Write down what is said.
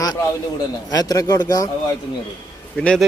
പ്രാവിന്റെ കൂടെ തന്നെ. എത്രക്ക് കൊടുക്കാം? അത് 1500. പിന്നെ ഇത്.